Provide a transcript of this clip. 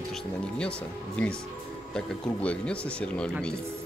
То, что она не гнется вниз, так как круглая гнется все равно алюминий.